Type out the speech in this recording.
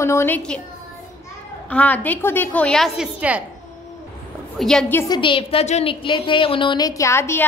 उन्होंने हाँ देखो देखो या सिस्टर, यज्ञ से देवता जो निकले थे उन्होंने क्या दिया?